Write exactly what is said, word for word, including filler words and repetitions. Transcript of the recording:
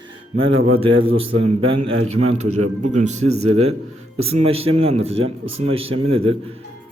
Merhaba değerli dostlarım, ben Ercüment Hoca. Bugün sizlere ısınma işlemini anlatacağım. Isınma işlemi nedir?